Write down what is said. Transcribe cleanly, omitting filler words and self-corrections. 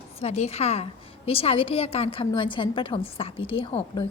สวัสดีค่ะ วิชาวิทยาการคำนวณชั้นประถมศึกษาปีที่ 6 โดย